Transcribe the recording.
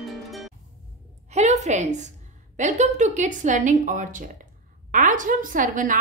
Hello friends, welcome to Kids Learning Orchard. आज हम सर्वनाम।